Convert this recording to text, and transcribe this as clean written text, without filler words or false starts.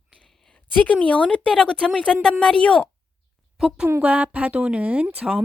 지금이 어느 때라고 잠을 잔단 말이오? 폭풍과 파도는.